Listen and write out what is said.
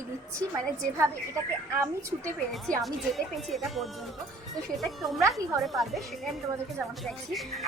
দিচ্ছি, মানে যেভাবে এটাকে আমি ছুটে পেরেছি, আমি যেতে পেরেছি এটা পর্যন্ত, তো সেটা তোমরা কীভাবে পারবে সেটাই আমি তোমাদেরকে জানাতে চাইছি।